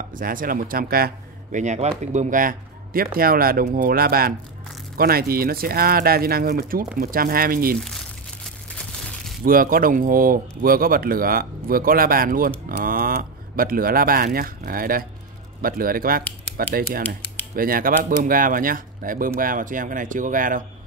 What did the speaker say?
Giá sẽ là 100k. Về nhà các bác tự bơm ga. Tiếp theo là đồng hồ la bàn. Con này thì nó sẽ đa di năng hơn một chút, 120.000. Vừa có đồng hồ, vừa có bật lửa, vừa có la bàn luôn. Đó, bật lửa la bàn nhá. Đấy đây. Bật lửa đây các bác, bật đây cho em này. Về nhà các bác bơm ga vào nhá. Đấy, bơm ga vào cho em, cái này chưa có ga đâu.